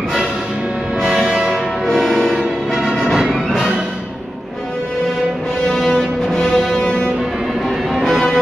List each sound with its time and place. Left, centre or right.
1.0 s music: centre
1.9 s music: centre
2.9 s music: centre
5.7 s music: centre
7.9 s music: centre